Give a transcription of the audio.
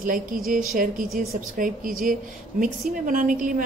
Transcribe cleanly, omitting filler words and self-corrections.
Like कीजिए, share कीजिए, subscribe कीजिए। मिक्सी में बनाने के लिए मैं